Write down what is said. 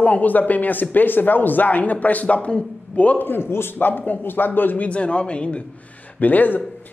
O concurso da PMSP, você vai usar ainda para estudar para um outro concurso, lá para o concurso lá de 2019 ainda. Beleza?